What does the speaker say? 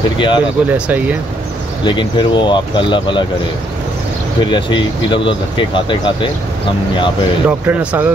फिर के आ रहा बिल्कुल ऐसा ही है। लेकिन फिर वो आपका अल्लाह भला करे, फिर जैसे ही इधर उधर धक्के खाते खाते हम यहाँ पे डॉक्टर नसागा।